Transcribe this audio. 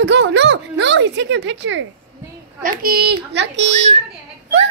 Go, no, no, he's taking a picture. Lucky, Lucky.